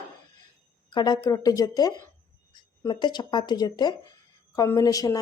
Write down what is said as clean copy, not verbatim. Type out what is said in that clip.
ಖಡಕ್ ರೊಟ್ಟಿ ಜೊತೆ ಮತ್ತು ಚಪಾತಿ ಜೊತೆ ಕಾಂಬಿನೇಷನ್.